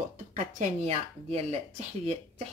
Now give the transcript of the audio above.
الطبقة الثانية ديال التحلية.